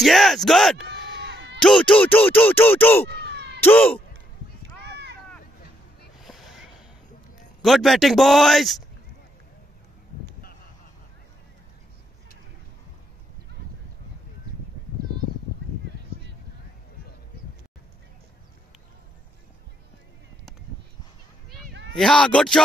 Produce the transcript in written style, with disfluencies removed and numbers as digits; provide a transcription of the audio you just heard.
Yes, good. 2, 2, 2, 2, 2, 2, 2. Good batting, boys. Yeah, good shot.